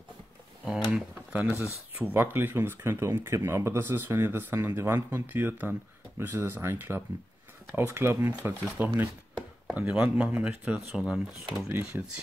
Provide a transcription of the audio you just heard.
Und dann ist es zu wackelig und es könnte umkippen. Aber das ist, wenn ihr das dann an die Wand montiert, dann müsst ihr das einklappen. Ausklappen, falls ihr es doch nicht an die Wand machen möchtet, sondern so wie ich jetzt.